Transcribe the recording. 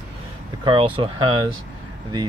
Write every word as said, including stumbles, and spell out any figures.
The car also has the